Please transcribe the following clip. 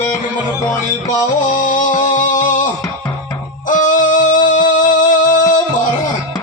મને પાણી પાવો. મારા.